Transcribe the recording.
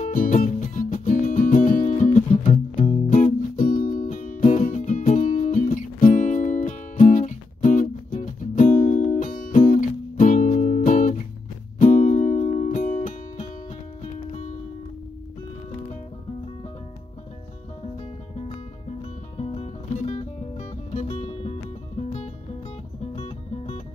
(no speech)